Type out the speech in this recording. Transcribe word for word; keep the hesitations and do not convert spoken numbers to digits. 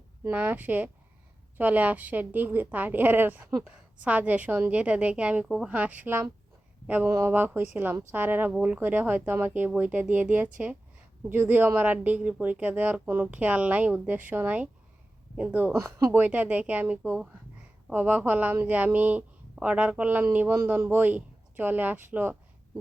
না আসে, চলে আসছে ডিগ্রি থার্ড ইয়ারের সাজেশন, যেটা দেখে আমি খুব হাসলাম এবং অবাক হয়েছিলাম। স্যারেরা ভুল করে হয়তো আমাকে এই বইটা দিয়ে দিয়েছে, যদিও আমার আর ডিগ্রি পরীক্ষা দেওয়ার কোনো খেয়াল নাই, উদ্দেশ্য নাই, কিন্তু বইটা দেখে আমি খুব অবাক হলাম যে আমি অর্ডার করলাম নিবন্ধন বই, চলে আসলো।